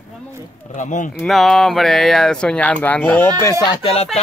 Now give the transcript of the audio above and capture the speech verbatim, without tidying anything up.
Ramón. No, hombre, ella soñando anda. Vos besaste a la